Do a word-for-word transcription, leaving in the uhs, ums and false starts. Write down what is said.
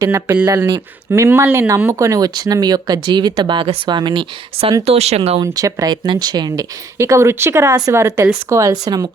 పిల్లల్ని, మిమ్మల్ని నమ్ముకొని వచ్చిన మీ యొక్క జీవిత భాగస్వామిని సంతోషంగా ఉంచే ప్రయత్నం చేయండి. ఇక వృశ్చిక రాశి వారు తెలుసుకోవాల్సిన.